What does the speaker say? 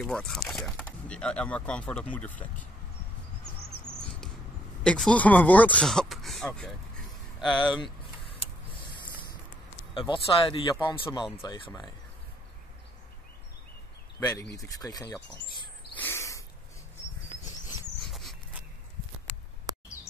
Woordgrapje. Ja, maar kwam voor dat moedervlekje. Ik vroeg hem een woordgrap. Oké. Wat zei de Japanse man tegen mij? Weet ik niet, ik spreek geen Japans.